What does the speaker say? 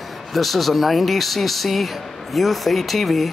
This is a 90cc youth ATV.